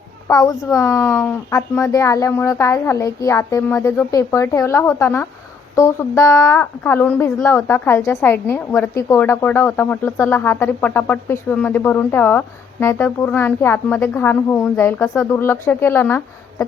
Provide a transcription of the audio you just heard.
पाऊस आतमध्ये आल्यामुळं काय झालं आहे की आतेमध्ये जो पेपर ठेवला होता ना, तो सुद्धा खालून भिजला होता खालच्या साईडने, वरती कोरडा कोरडा होता. म्हटलं चला हा तरी पटापट पिशवीमध्ये भरून ठेवावा, नाहीतर पूर्ण आणखी आतमध्ये घाण होऊन जाईल. कसं दुर्लक्ष केलं ना तर.